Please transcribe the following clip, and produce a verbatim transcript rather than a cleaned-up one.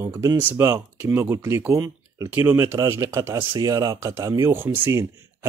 Donc بالنسبة كما قلت لكم، ال kilométrage اللي قطع السيارة قطع مية وخمسين.